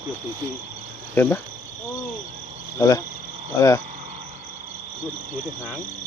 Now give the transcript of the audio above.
เกือบจริง เห็นไหม อะไร อะไรอะ ดูที่หาง